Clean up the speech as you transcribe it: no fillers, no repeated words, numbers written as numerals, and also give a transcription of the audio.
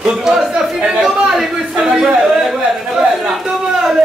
Oh, sta finendo male questo video, È una guerra, è una guerra, è una guerra. Sta finendo male.